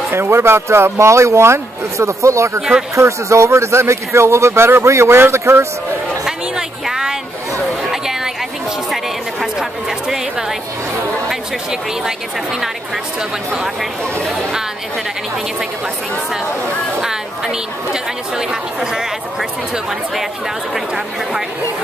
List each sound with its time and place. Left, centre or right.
0.1 s speech: right
6.2 s a sound: centre
17.0 s a woman's voice: centre
20.7 s a woman's voice: centre